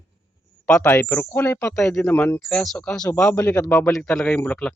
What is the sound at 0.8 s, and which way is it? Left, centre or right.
Speech, left.